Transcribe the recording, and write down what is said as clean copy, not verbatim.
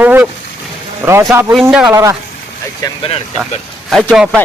റോസാപ്പൂവിന്റെ കളറാ. ചെമ്പനാണ്, ചെമ്പൻ. അത് ചോപ്പൻ.